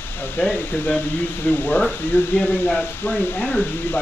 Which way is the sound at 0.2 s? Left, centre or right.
Left.